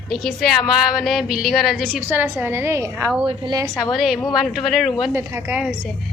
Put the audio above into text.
দেখিছে, আমাৰ মানে বিল্ডিঙত আজি ৰিচিপশ্যন আছে মানে দেই। আৰু এইফালে চাব দেই, মোৰ মানুহটো মানে ৰুমত নাথাকাই হৈছে।